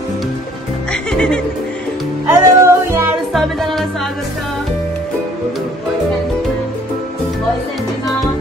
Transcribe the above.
Hello, यहाँहरू सबैजनालाई स्वागत छ। भोइस।